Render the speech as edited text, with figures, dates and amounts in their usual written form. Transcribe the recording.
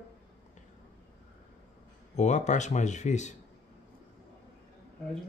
Ou a parte mais difícil.